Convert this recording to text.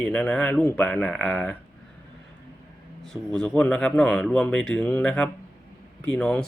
น้าๆลุงป้าน้าอา สุผู้สุคนนะครับเนาะรวมไปถึงนะครับ พี่น้อง